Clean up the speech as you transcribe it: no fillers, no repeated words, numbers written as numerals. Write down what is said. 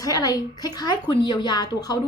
ช้อะไรคล้ายๆ คุณเยียวยาตัวเขา